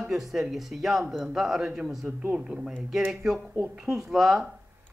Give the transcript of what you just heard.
Göstergesi yandığında aracımızı durdurmaya gerek yok. 30'la.